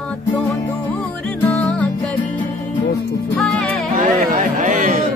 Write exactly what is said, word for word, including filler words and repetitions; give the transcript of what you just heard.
तो दूर ना करी। बहुत खूबसूरत। हाय।